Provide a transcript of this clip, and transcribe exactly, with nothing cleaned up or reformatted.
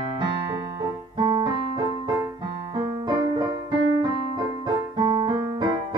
(no speech)